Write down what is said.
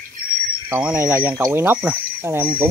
Còn cái này là dàn cầu inox nè, cái này cũng.